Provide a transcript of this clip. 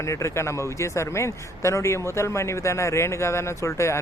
பண்ணிட்டு இருக்க நம்ம விஜய் சாருமே தன்னுடைய முதல் மனைவி தானே ரேணுகா தானே சொல்லிட்டு.